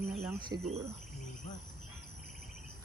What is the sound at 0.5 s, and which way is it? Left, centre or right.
Speech, centre.